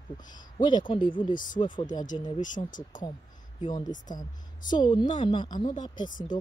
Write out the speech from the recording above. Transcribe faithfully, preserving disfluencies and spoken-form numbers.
Wey dem come dey even dey swear for their generation to come. You understand? So now now another person don.